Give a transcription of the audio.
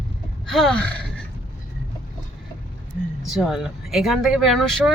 হ্যাঁ, চলো, এখান থেকে বেরোনোর সময়।